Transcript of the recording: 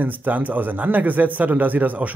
Instanz auseinandergesetzt hat und dass sie das auch schon